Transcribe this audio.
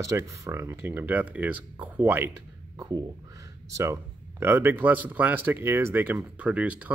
Plastic from Kingdom Death is quite cool. So the other big plus of the plastic is they can produce